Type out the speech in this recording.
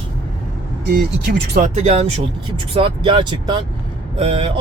2,5 saatte gelmiş olduk. 2,5 saat gerçekten.